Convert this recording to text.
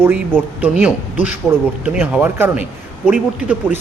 দুষ্পরিবর্তনীয় হওয়ার কারণে পরিবর্তিত।